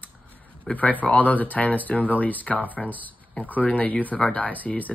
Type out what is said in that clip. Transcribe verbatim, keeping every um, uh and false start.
We pray for all those attending the Steubenville East Conference, including the youth of our diocese, the